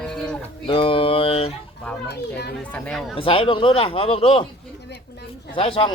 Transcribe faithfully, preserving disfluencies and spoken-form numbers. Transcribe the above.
โดย บ่าวน้องใจดี Channel ใส่เบิ่งดูนะมาเบิ่งดู ใส่ช่อง.